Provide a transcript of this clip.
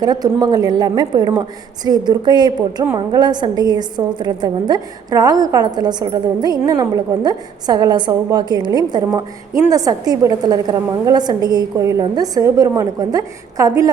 இருக்கிற துன்பங்கள் எல்லாமே போயிடுமா. ஸ்ரீ துர்க்கையை போற்றும் மங்கள சண்டிகை ஸ்தோத்திரத்தை வந்து ராகு காலத்தில் சொல்கிறது வந்து இன்னும் நம்மளுக்கு வந்து சகல சௌபாக்கியங்களையும் தருமா. இந்த சக்தி பீடத்தில் இருக்கிற மங்கள சண்டிகை கோவில் வந்து சிவபெருமானுக்கு வந்து கபில